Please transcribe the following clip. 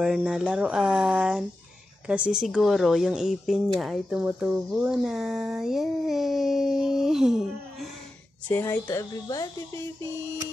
Na laruan. Kasi siguro yung ipin niya ay tumutubo na. Yay! Say hi to everybody, baby!